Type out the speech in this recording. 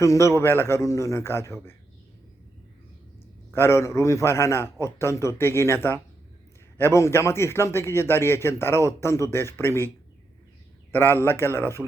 সুন্দরভাবে এলাকার উন্নয়নের কাজ হবে। কারণ রুমি ফারহানা অত্যন্ত ত্যাগী নেতা এবং জামাতি ইসলাম থেকে যে দাঁড়িয়েছেন তারাও অত্যন্ত দেশপ্রেমিক। তারা আল্লাহকে, আল্লাহ রাসুল।